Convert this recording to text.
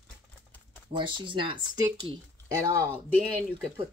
where she's not sticky at all. Then you could put